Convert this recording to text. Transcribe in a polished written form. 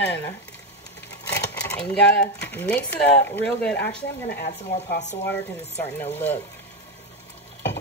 And you gotta mix it up real good. Actually, I'm gonna add some more pasta water because it's starting to look.